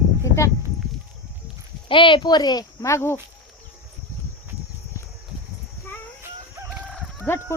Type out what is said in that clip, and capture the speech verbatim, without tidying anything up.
तिथं ए पोरे मागू. झटकून.